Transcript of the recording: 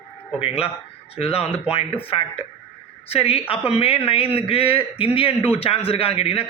ஓகேங்களா? ஸோ இதுதான் வந்து பாயிண்ட்டு ஃபேக்ட். சரி, அப்போ மே 9க்கு இந்தியன் 2 சான்ஸ் இருக்கான்னு கேட்டிங்கன்னா.